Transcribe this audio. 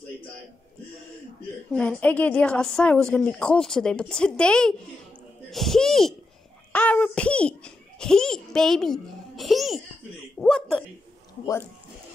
Man, Agadir, I thought it was gonna be cold today, but today, heat! I repeat, heat, baby, heat! What the? What?